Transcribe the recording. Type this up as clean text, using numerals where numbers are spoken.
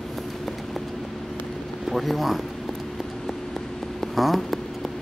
What do you want? Huh?